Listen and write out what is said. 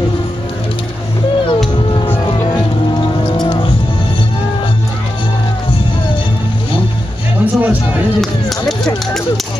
No, końcóweczka, jedziecie.